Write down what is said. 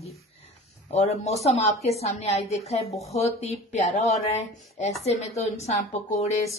और मौसम आपके सामने आज देखा है बहुत ही प्यारा हो रहा है। ऐसे में तो इंसान पकोड़े।